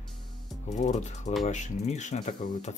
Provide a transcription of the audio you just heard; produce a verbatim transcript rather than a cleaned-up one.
World Elevation Mission, это как бы.